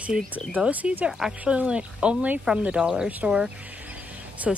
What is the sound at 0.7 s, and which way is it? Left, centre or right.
Speech, right.